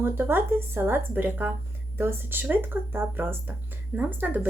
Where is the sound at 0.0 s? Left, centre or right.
Right.